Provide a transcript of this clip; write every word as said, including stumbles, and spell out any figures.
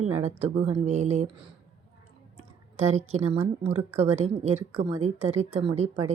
நடத்து குகன் வேலே. தருக்கினமன் முருக்கவரின் எருக்குமதி தரித்தமுடி.